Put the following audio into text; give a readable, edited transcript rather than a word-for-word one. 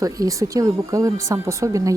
І суттєвий буковий сам по собі не